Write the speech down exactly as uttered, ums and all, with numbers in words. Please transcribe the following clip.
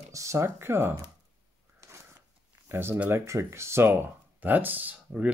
Saka as an electric. So that's really.